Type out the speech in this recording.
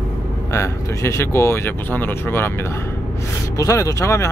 네, 2시에 싣고 이제 부산으로 출발합니다. 부산에 도착하면.